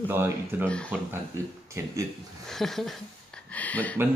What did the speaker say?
ดอยอินทนนท์คนพันอึดเข็นอึด มัน